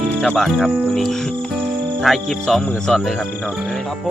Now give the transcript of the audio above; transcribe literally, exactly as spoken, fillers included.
ชาวบ้านครับวันนี้ ถ่ายคลิปสองมือซ้อนเลยครับพี่น้องเอ้ย ครับ.